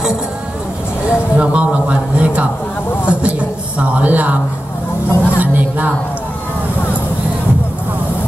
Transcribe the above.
เรามอบรางวัลให้กับ พระเอกสอนราม อเนกลาภ